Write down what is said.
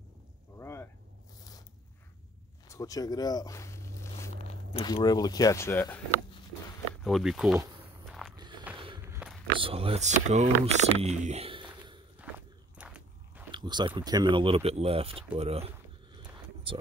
All right, let's go check it out. Maybe we're able to catch that. That would be cool. So let's go see. Looks like we came in a little bit left, but it's all